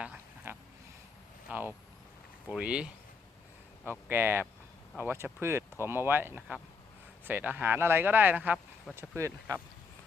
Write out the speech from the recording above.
นะครับ เอา ปุ๋ย เอาแกบเอาวัชพืชถมเอาไว้นะครับ เศษอาหารอะไรก็ได้นะครับ วัชพืชนะครับ